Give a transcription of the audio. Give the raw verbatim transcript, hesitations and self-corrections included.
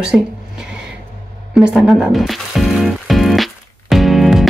Sí, me está encantando.